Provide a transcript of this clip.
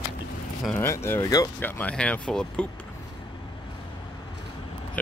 All right, there we go. Got my handful of poop.